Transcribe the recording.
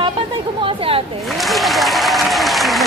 Pantay gumawa si ate. Yung ginagawa.